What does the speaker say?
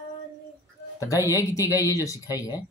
तो गाइए, गीत गाइए जो सिखाई है।